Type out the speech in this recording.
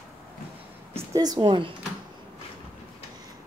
It's this one.